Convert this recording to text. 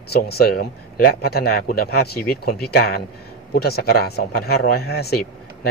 ส่งเสริมและพัฒนาคุณภาพชีวิตคนพิการ พุทธศักราช 2550